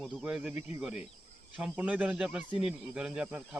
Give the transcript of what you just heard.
মধু করে যে বিক্রি করে, সম্পূর্ণই ধরেন যে আপনার চিনির, ধরেন যে আপনার খাবার।